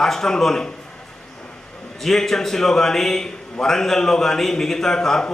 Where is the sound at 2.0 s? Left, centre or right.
Centre.